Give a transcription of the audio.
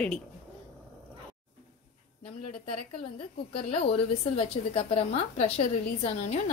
Ready. நம்மளோட திரக்கல் வந்து குக்கரில் ஒரு விசில் வச்சதுக்கு அப்புறமா ப்ரெஷர் ரிலீஸ் ஆனோடனே.